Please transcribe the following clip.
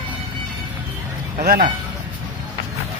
అదేనా?